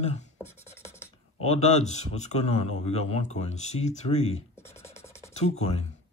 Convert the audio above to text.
All duds. What's going on? Oh, we got one coin. C3. Two coin.